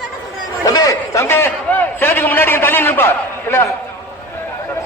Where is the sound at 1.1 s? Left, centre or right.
Left.